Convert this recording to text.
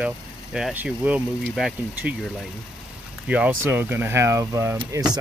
It actually will move you back into your lane. You're also going to have inside.